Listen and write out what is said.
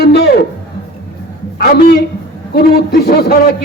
আমি কোনো উদ্দেশ্য ছাড়া।